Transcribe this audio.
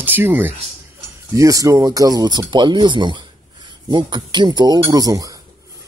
Если он оказывается полезным, ну, каким-то образом.